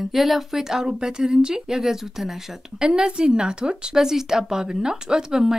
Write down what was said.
የለፉ የጣሩበትን እንጂ የገዙትን አይሸጡም። እነዚህ እናቶች በዚህ ጠባብና ጩኸት።